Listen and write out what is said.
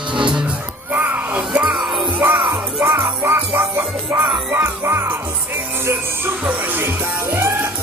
Wow, wow, wow, wow, wow, wow, wow, wow, wow, wow. It's the super machine.